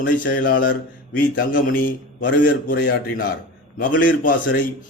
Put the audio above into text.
துணை செயலாளர் we. Thangamani வரவேற்புரையாற்றினார். மகளிர் பாசறை.